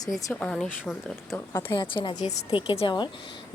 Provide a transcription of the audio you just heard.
হয়েছে অনেক সুন্দর। তো কথায় আছে না যে থেকে যাওয়ার।